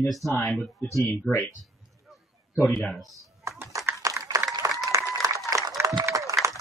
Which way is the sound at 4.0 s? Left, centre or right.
Right.